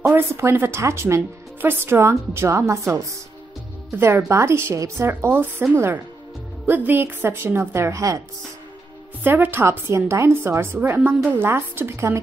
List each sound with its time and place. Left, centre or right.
0.1 s speech: right
9.2 s speech: right